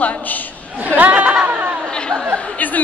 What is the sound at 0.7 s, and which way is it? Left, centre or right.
Chatter, right.